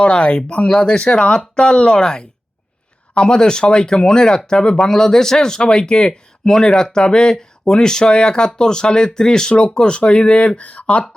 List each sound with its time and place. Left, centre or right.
0.0 s speech: left
10.6 s speech: left